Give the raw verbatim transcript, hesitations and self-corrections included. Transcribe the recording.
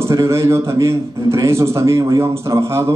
Posterior a ello, también, entre esos también habíamos trabajado.